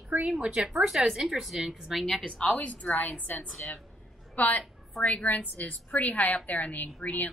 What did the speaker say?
Cream, which at first I was interested in because my neck is always dry and sensitive, but fragrance is pretty high up there on the ingredient.